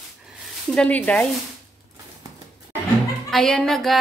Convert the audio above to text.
Dali, day. Ayan na, guys.